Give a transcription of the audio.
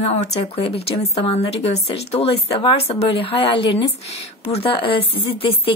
Ortaya koyabileceğimiz zamanları gösterir. Dolayısıyla varsa böyle hayalleriniz burada sizi destek.